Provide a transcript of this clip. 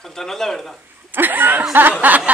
Contanos la verdad.